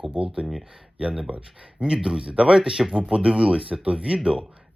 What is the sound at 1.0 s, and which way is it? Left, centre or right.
Speech, right.